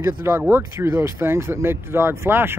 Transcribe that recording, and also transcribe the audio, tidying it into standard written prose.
Get the dog work through those things that make the dog flash.